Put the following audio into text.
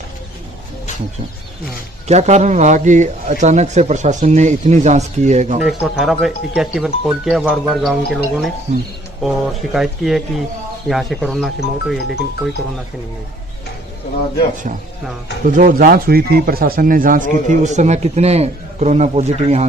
अच्छा, क्या कारण रहा कि अचानक से प्रशासन ने इतनी जांच की है गांव? 118 पर 81 पर कॉल किया बार बार गांव के लोगों ने और शिकायत की है कि यहाँ से कोरोना से मौत हुई है, लेकिन कोई कोरोना से नहीं हुई। अच्छा, हाँ। तो जो जांच हुई थी, प्रशासन ने जांच की थी, उस समय कितने कोरोना पॉजिटिव यहाँ?